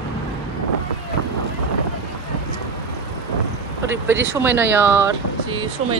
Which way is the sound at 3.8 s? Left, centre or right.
Centre.